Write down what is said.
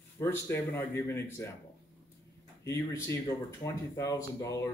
Bert Staben, I'll give you an example. He received over $20,000.